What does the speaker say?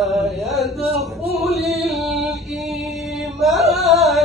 يدخل الإيمان.